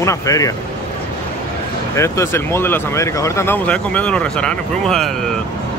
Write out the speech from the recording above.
Una feria. Esto es el Mall de las Américas. Ahorita andamos allá comiendo en los restaurantes. Fuimos al